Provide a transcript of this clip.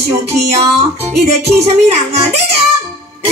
生气哦，伊就气啥物人啊？你。